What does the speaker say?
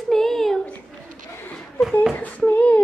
Gesneeuwd. Het heeft gesneeuwd.